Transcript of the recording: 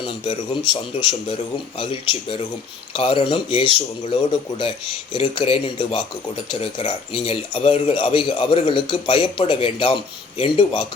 பெருகும், சந்தோஷம் பெருகும், மகிழ்ச்சி பெருகும். காரணம், இயேசு உங்களோடு கூட இருக்கிறேன் என்று வாக்கு கொடுத்திருக்கிறார். நீங்கள் அவர்களுக்கு பயப்பட வேண்டாம் என்று வாக்கு.